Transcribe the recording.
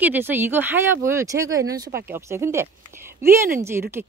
돼서 이거 하엽을 제거해 놓은 수밖에 없어요. 근데 위에는 이제 이렇게.